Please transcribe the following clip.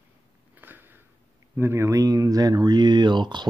And then he leans in real close.